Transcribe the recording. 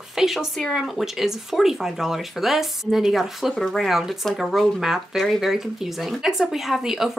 Facial Serum, which is $45 for this. And then you gotta flip it around. It's like a road map. Very, very confusing. Next up, we have the